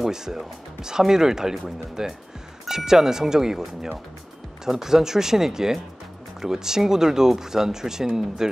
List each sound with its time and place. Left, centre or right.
0.0 s speech: centre